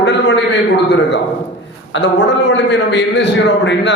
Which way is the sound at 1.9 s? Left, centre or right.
Left.